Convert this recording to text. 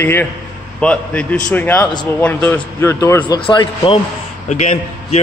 Here, but they do swing out. This is what one of those your doors looks like. Boom. Again,